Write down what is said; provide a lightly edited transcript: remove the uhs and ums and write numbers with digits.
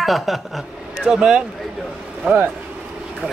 What's up, man? How you doing? All right.